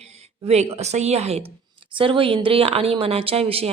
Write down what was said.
वेग असह्य आहेत. सर्व इंद्रिय आणि मनाच्या विषयांनी.